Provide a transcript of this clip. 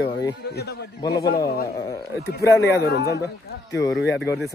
हामी बल्ल बल्ल त्यो पुरानो यादहरू हुन्छ नि त, त्योहरू याद गर्दैछौँ।